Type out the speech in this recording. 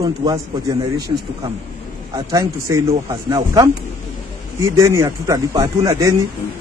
On to us for generations to come. A time to say no has now come. Hii deni hatutalipa, hatuna deni.